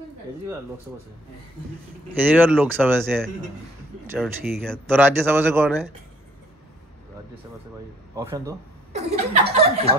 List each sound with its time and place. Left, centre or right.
2.1 s speech: centre
8.2 s speech: centre
8.9 s speech: right